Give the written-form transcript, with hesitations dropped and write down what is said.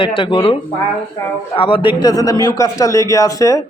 একটা গরু। আবার দেখতেছেন যে মিউকাসটা লেগে আছে।